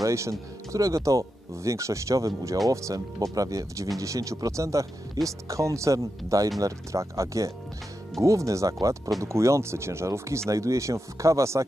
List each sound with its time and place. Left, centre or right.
0.0 s speech: right
9.2 s speech: right